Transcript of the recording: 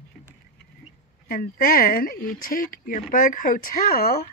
And then you take your bug hotel.